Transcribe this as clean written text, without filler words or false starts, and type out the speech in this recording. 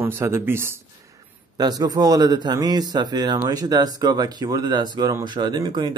520. دستگاه فوق العاده تمیز، صفحه نمایش دستگاه و کیبورد دستگاه را مشاهده می‌کنید.